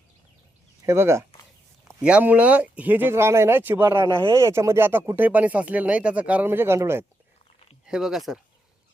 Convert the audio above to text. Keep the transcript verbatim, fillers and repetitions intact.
हे बघा, यामुळं हे जे रान आहे ना, चिबाड रान आहे, याच्यामध्ये आता कुठेही पाणी साचलेलं नाही. त्याचं कारण म्हणजे गांडूळ आहेत. हे बघा सर.